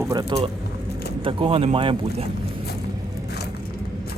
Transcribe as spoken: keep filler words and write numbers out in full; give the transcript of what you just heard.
Добре, то такого не має бути.